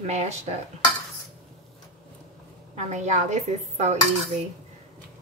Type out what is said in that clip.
Mashed up. I mean, y'all, this is so easy.